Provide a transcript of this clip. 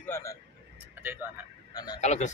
Itu anak. Ada itu anak. Anak. Kalau Gresik.